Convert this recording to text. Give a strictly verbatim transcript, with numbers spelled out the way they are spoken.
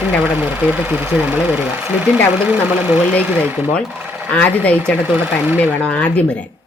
അവിടെ നിർത്തിയിട്ട് തിരിച്ച് നമ്മൾ വരിക. സ്ലിറ്റിന്റെ അവിടെ നിന്ന് നമ്മൾ മുകളിലേക്ക് തയ്ക്കുമ്പോൾ ആദ്യം തയ്ച്ചിടത്തൂടെ തന്നെ വേണം ആദ്യം വരാൻ.